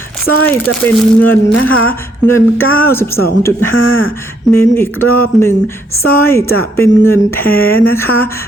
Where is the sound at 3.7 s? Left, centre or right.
Left.